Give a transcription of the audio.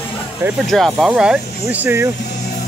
Paper drop, all right. We see you.